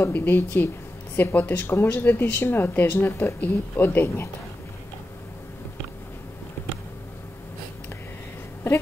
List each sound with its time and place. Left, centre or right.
0.0 s speech: left